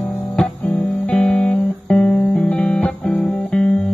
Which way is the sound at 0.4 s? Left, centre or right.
Centre.